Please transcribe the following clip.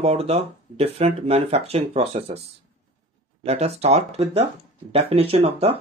About the different manufacturing processes. Let us start with the definition of the